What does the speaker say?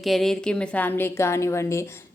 కెరీర్కి, మీ ఫ్యామిలీకి కానివ్వండి.